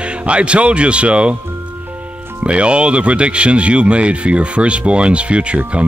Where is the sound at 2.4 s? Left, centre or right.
Right.